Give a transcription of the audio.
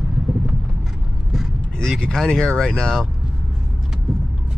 You can kind of hear it right now.